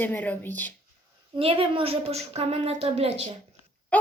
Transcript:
Będziemy robić? Nie wiem, może poszukamy na tablecie.